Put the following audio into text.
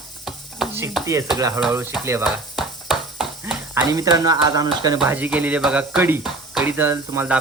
शिकतीये सगळं, हळूहळू शिकले बघा. आणि मित्रांनो, आज अनुष्काने भाजी केलेली आहे बघा कढी. कढी तर तुम्हाला.